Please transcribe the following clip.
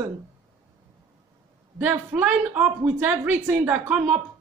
They're flying up with everything that come up.